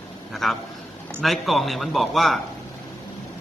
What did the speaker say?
นะครับ ในกล่องเนี่ยมันบอกว่า